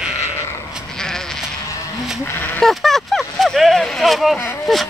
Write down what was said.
Yeah, it's over.